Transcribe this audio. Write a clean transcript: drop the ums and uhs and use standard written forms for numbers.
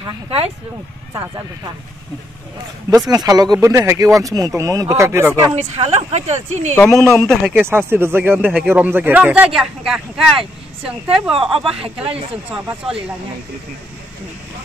Hingkai chwng chajago ta. Bwskang salogo bwndai hai khe uansukmung tong nongni bwkhak di rogo. Bwskangni salo hwnkhe to chini. Tomung no amtwi hai khe sasti rwjakya, amtwi hai khe romjakya khe. Romjakya hwnkha hwnkhe chwng teibo obo hai khe lai chwng choba choli lainai.